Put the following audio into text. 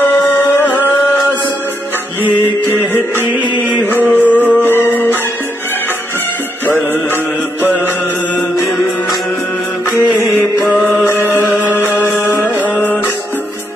ये कहती हो, पल पल दिल के पास।